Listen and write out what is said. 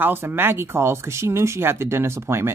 House and Maggie calls because she knew she had the dentist appointment.